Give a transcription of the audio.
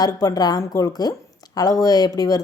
Mark பண்ணுற ஆம்கோலுக்கு அளவு எப்படி வருது.